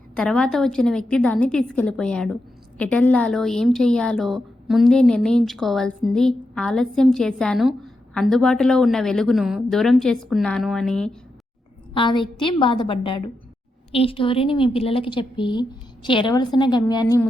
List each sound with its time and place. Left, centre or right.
0.2 s a woman's voice: centre
11.9 s a woman's voice: centre